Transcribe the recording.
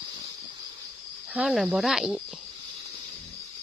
เฮาน่ะบ่ได้